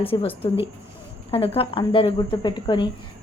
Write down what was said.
వస్తుంది. కనుక అందరూ గుర్తుపెట్టుకొని.